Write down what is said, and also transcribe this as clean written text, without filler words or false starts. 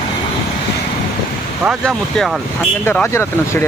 Raja Muthiah hall, அங்கேருந்து Rajaratnam stadium.